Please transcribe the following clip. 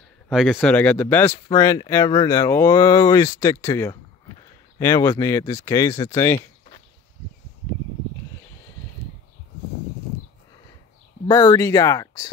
Like I said, I got the best friend ever that always stick to you. And with me at this case, it's a Birdie Docs.